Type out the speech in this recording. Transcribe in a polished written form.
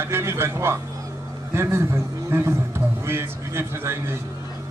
2023. 2020, 2023. Oui, expliquez biso ezali nini.